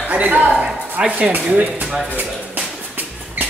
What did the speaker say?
I did it. Oh, okay. I can't do it. You might do it better.